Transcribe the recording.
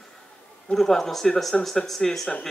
Budu vás nosit ve svém srdci, jsem.